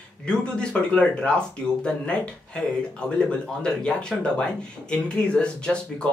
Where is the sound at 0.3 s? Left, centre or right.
Centre.